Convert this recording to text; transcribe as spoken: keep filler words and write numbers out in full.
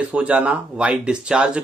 हो जाना, white discharge.